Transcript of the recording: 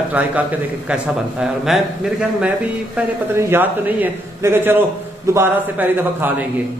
Try करके देखें कैसा बनता है। और मैं मेरे ख्याल मैं भी पहले पता नहीं याद तो नहीं है, लेकिन चलो दोबारा से पहली दफ़ा खा लेंगे।